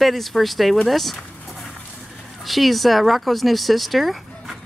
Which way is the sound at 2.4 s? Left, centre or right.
Centre.